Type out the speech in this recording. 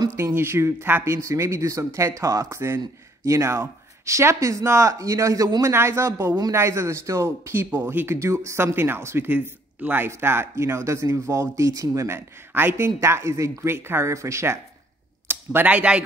Something he should tap into. Maybe do some TED Talks and, you know, Shep is not, you know, he's a womanizer, but womanizers are still people. He could do something else with his life that, you know, doesn't involve dating women. I think that is a great career for Shep. But I digress.